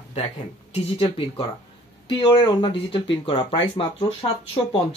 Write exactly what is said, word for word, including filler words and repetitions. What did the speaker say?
দেখেন digital print করা, পিওরের ওড়না, ডিজিটাল প্রিন্ট করা, প্রাইস মাত্র সাতশো পঞ্চাশ।